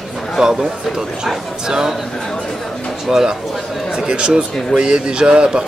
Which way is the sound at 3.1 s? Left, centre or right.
Centre.